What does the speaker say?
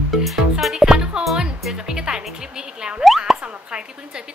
สวัสดีค่ะทุกคน เจอกับพี่กระต่ายในคลิปนี้อีกแล้วนะคะสำหรับใครที่เพิ่งเจอพี่